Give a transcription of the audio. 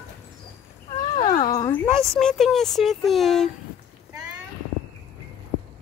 Oh, nice meeting you, sweetie.